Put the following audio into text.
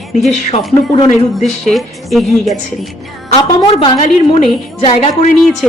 নিজের স্বপ্ন পূরণের উদ্দেশ্যে এগিয়ে গেছেন। আপামর বাঙালির মনে জায়গা করে নিয়েছে।